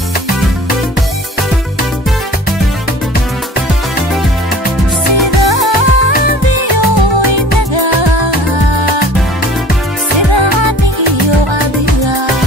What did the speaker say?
Sidaadiyo inaga, sida anigiyo adiga.